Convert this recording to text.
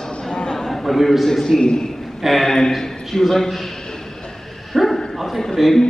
When we were 16. And she was like, sure, I'll take the baby.